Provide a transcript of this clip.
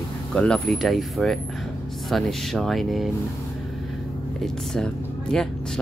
Got a lovely day for it. Sun is shining. It's yeah, it's